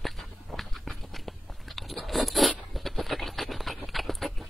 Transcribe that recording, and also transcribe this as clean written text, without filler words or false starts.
(no speech)